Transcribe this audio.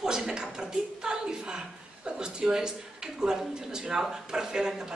Fossin de cap partit, tant li fa. La qüestió és aquest govern internacional per fer la independència.